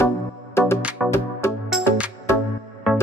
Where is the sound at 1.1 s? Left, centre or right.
Left.